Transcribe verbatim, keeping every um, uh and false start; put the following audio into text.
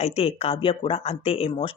అయితే కావ్య కూడా అంతే ఎమోషనల్.